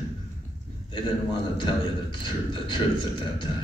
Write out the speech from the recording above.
They didn't want to tell you the truth at that time.